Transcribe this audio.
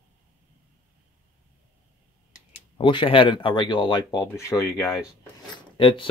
I wish I had a regular light bulb to show you guys. It's